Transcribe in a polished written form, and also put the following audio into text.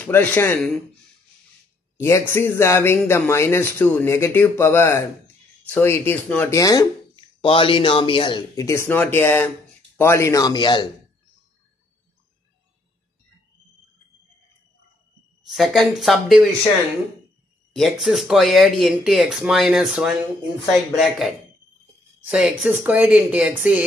Expression x is having the minus 2 negative power, so it is not a polynomial. It is not a polynomial. Second subdivision, x squared into x minus 1 inside bracket. So x squared into x.